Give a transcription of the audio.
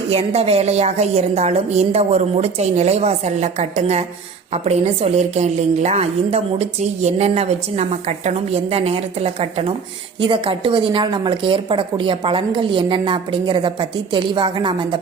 எந்த வேலையாக இருந்தாலும் இந்த ஒரு முடிச்சை நிலைவாசல்ல கட்டுங்க அப்படின்னு சொல்லியிருக்கேன் இல்லைங்களா? இந்த முடிச்சு என்னென்ன வச்சு நம்ம கட்டணும், எந்த நேரத்தில் கட்டணும், இதை கட்டுவதினால் நம்மளுக்கு ஏற்படக்கூடிய பலன்கள் என்னென்ன அப்படிங்கிறத பற்றி தெளிவாக நாம் இந்த